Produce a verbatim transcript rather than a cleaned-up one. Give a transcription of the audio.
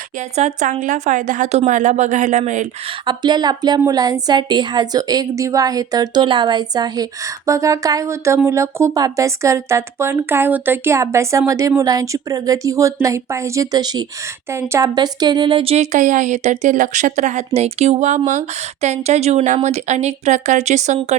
याचा चांगला फायदा हा तुम्हाला बघायला मिळेल. आपल्याला आपल्या मुलांसाठी हा जो एक दिवा आहे तर तो लावायचा आहे. बघा काय होतं, मुलं खूप अभ्यास करतात पण काय होतं की अभ्यासामध्ये मुलांची प्रगती होत नाही पाहिजे तशी. त्यांचा अभ्यास केलेलं जे काही आहे तर ते लक्षात राहत नाही किंवा मग त्यांच्या जीवनामध्ये अनेक प्रकारचे संकट.